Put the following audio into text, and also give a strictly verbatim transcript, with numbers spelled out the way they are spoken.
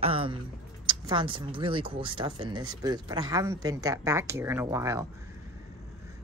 Um, found some really cool stuff in this booth, but I haven't been back here in a while.